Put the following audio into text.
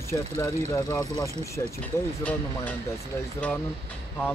Şirkətləri ilə razılaşmış şəkildə icra nümayəndəsi və icranın.